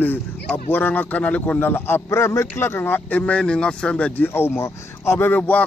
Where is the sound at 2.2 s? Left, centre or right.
Left.